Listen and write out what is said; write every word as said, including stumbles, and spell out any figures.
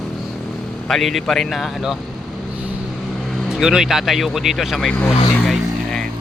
Palili pa rin na ano. Siguro itatayo ko dito sa may poste, guys. Ayan.